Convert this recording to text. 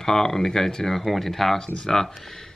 Park when we go to a haunted house and stuff.